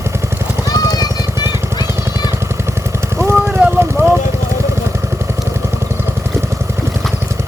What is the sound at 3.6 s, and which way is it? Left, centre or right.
Vehicle, centre.